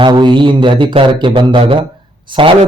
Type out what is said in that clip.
ನಾವು ಈ ಹಿಂದೆ ಅಧಿಕಾರಕ್ಕೆ ಬಂದಾಗ ಸಾಲ.